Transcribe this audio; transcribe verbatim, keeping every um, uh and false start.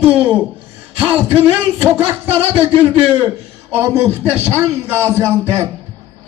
Halkının sokaklara döküldüğü o muhteşem Gaziantep.